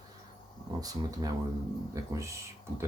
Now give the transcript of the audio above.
No w sumie to miały jakąś półtorej.